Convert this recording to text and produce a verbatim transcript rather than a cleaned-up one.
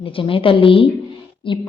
నిజమే తల్లి. ఇప్పుడు.